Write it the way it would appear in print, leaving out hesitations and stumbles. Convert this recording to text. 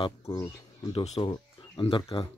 आपको दोस्तों अंदर का।